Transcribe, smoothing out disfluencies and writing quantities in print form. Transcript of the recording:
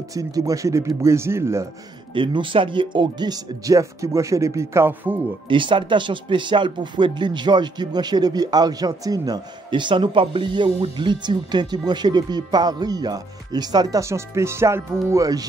Qui branché depuis Brésil. Et nous saluons Auguste Jeff qui branché depuis Carrefour. Et salutations spéciales pour Fredline Georges qui branché depuis Argentine. Et sans nous pas oublier Woodley Tiltin qui branché depuis Paris. Et salutations spéciales pour